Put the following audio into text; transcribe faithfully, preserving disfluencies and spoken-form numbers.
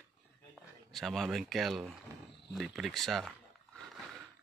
Sama bengkel diperiksa.